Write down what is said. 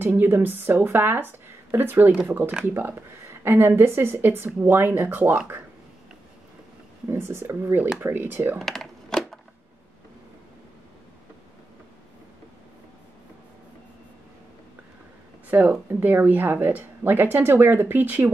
Continue them so fast that it's really difficult to keep up. And then this is It's Wine O'Clock. This is really pretty too. So there we have it. Like, I tend to wear the peachy